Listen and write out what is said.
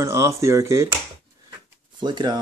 Turn off the arcade, flick it on.